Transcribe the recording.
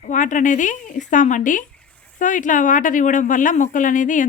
Water అనేది ఇస్తామండి. So ఇట్లా వాటర్ ఇవ్వడం వల్ల మొక్కలు అనేది.